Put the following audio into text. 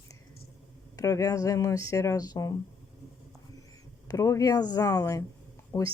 Пров'язуємо всі разом. Пров'язали. Ось.